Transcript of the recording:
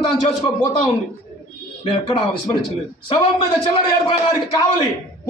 తాను చేసుకోపోతా ఉంది. మేము ఎక్కడా విస్మరించలేదు. శవం మీద చిల్లర ఏర్పడడానికి కావాలి.